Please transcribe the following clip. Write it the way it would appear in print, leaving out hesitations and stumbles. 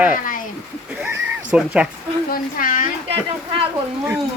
อะไร ชนช้าง ชนช้าง แกจะฆ่าคนมือ